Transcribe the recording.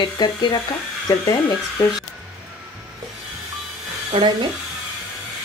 करके रखा। चलते हैं नेक्स्ट प्रोसेस। कढ़ाई में।